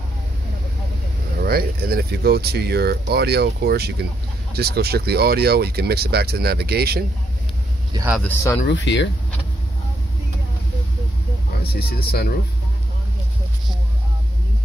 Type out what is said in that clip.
All right, and then if you go to your audio, of course, you can just go strictly audio. You can mix it back to the navigation. You have the sunroof here. All right, so you see the sunroof.